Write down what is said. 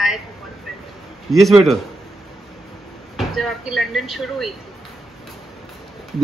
आए थे बहुत पहले। ये स्वेटर जब आपकी लंदन शुरू हुई थी।